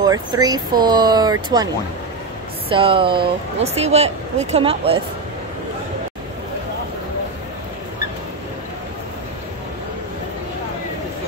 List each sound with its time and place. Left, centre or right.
0.0 s speech: centre
2.7 s speech: centre